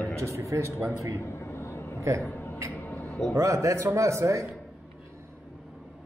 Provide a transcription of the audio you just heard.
Just refreshed, 1-3. Okay. All right, that's from us, eh?